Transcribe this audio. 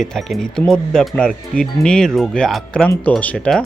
থাকেন, ইতিমধ্যে আপনার কিডনি রোগে আক্রান্ত সেটা।